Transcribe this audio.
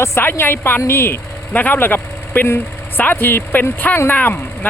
สาใหญ่ปานนี้นะครับ แล้วก็เป็นสาที่เป็นทางน้ำนะ